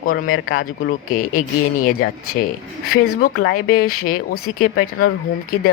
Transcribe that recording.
কর্মের কাজগুলোকে এগিয়ে নিয়ে যাচ্ছে। ফেসবুক লাইভে এসে ওসিকে পেটানোর হুমকি।